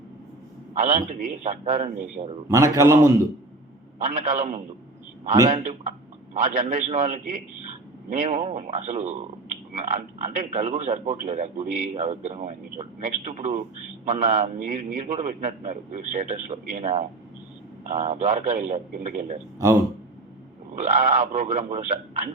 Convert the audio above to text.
అలాంటిది సత్కారం చేశారు మన కళ్ళ ముందు. మన కళ్ళ ముందు. మాలాంటి మా జనరేషన్ వాళ్ళకి మేము అసలు అంటే కళ్ళు కూడా సరిపోవట్లేదు ఆ గుడి, ఆ విగ్రహం అన్ని చూడ. నెక్స్ట్ ఇప్పుడు మొన్న మీరు కూడా పెట్టినట్టున్నారు స్టేటస్ లో, ఈయన ద్వారకా వెళ్ళారు, కిందకి వెళ్ళారు. అవును. ఆ ప్రోగ్రామ్ కూడా.